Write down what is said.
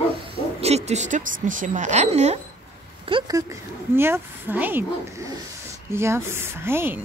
Tschüss, du stupst mich immer an, ne? Guck, guck. Ja, fein. Ja, fein.